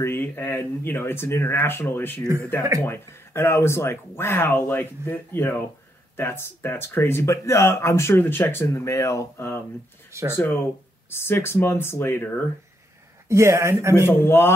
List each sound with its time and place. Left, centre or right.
0.0 s speech: left
10.3 s speech: left
13.3 s speech: right
14.2 s speech: left